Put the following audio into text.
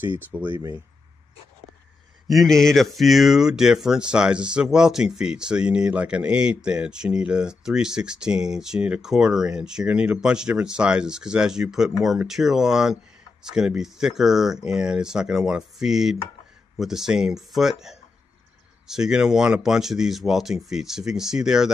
Seats, believe me. You need a few different sizes of welting feet. So you need like an 1/8 inch, you need a 3/16, you need a 1/4 inch. You're going to need a bunch of different sizes because as you put more material on, it's going to be thicker and it's not going to want to feed with the same foot. So you're going to want a bunch of these welting feet. So if you can see there,